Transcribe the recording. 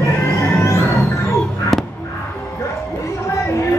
Lead the way, Henry.